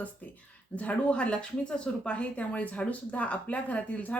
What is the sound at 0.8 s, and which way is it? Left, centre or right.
A woman's voice, left.